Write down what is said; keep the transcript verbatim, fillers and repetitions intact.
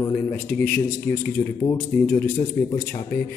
उन्होंने इन्वेस्टिगेशंस की, उसकी जो रिपोर्ट्स दी, जो रिसर्च पेपर्स छापे।